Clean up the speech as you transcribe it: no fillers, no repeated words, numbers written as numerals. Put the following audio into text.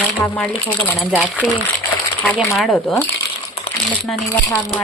ಹಾಗೆ ಮಾಡ್ಲಿಕ್ಕೆ ಹೋಗಲ್ಲ. ನಾನು ಜಾಸ್ತಿ ಹಾಗೆ ಮಾಡೋದು. ಬಟ್ ನಾನು ಇವಾಗ ಹಾಗೆ.